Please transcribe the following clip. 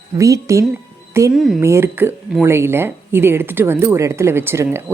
வீட்டின் தென் மேற்கு மூலையில் இதை எடுத்துகிட்டு வந்து ஒரு இடத்துல வச்சுருங்க.